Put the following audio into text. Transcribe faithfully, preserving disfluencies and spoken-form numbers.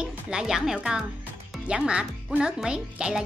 Lại giỡn mèo con, giỡn mệt, uống nước một miếng, chạy lại.